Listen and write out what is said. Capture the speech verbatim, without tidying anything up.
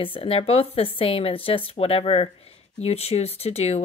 And they're both the same. It's just whatever you choose to do.